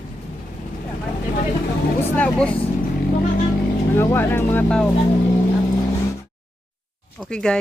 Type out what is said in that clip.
Ubos na, ubos. Nangawa ng mga tao. Okay guys.